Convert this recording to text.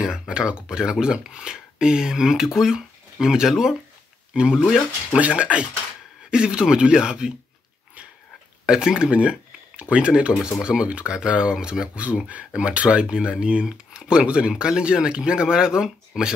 Nataka kupatia nakuuliza, ni Mkikuyu, ni Mjaluo, ni Mluya? Unashangaa, ai, hizi vitu umejulia wapi? I think ni venye kwa internet wamesoma soma vitu kadhaa, wamesomea kuhusu matribe nini na nini, mpaka nikuuliza ni Mkalenjin anakimbianga marathon. Unashangaa.